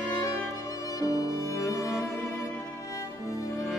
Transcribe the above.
(no speech)